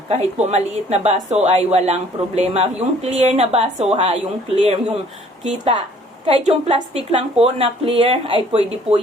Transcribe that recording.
Kahit po maliit na baso ay walang problema. Yung clear na baso ha, yung clear, yung kita. Kahit yung plastic lang po na clear ay pwede po.